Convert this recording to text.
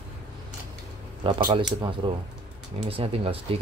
Berapa kali shoot Mas Bro? Mimisnya tinggal sedikit.